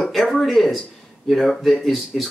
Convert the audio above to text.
Whatever it is, you know, that is